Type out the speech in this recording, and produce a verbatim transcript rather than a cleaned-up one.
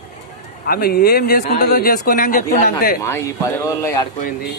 ఆమె ఏం చేసుకుంటుందో చేసుకొని అని చెప్తున్నా అంతే. మా ఈ పది రోజుల్లో ఆడిపోయింది.